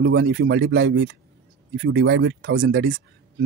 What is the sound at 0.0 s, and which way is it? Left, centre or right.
Speech, right.